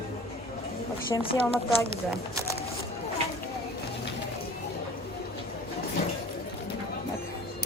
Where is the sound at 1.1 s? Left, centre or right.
Centre.